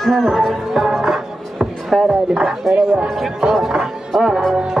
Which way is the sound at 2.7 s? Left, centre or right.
Right.